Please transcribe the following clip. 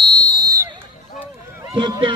Touchdown.